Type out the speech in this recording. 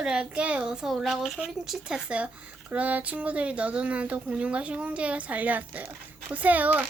친구들에게 어서 오라고 소리쳤어요. 그러자 친구들이 너도나도 공룡과 시궁쥐가 달려왔어요. 보세요.